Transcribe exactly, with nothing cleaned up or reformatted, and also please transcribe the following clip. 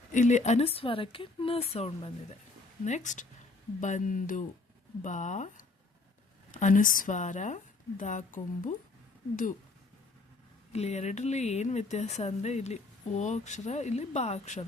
ಇಲ್ಲಿ ಅನುಸ್ವಾರಕ್ಕೆ ನ ಸೌಂಡ್ ಬಂದಿದೆ. ನೆಕ್ಸ್ಟ್ ಬಂದು, ಬಾ ಅನುಸ್ವಾರ ದಾ ಕೊಂಬು ದು. ಇಲ್ಲಿ ಎರಡರಲ್ಲಿ ಏನು ವ್ಯತ್ಯಾಸ ಅಂದರೆ ಇಲ್ಲಿ ಓ ಅಕ್ಷರ, ಇಲ್ಲಿ ಬಾ ಅಕ್ಷರ.